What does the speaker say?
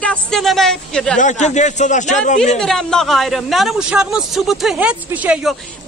Qəsd eləməyi fikirləşirəm. Vəkil deyir, Mən bilmirəm nə qayrım. Mənim uşağımın sübutu heç bir şey yox.